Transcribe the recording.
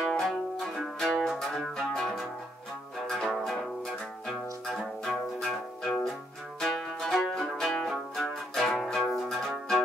(no speech)